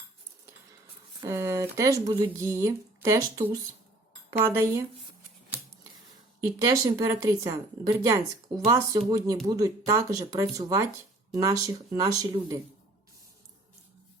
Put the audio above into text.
Теж будуть дії, теж туз падає. І теж імператриця. Бердянськ, у вас сьогодні будуть також працювати наші люди.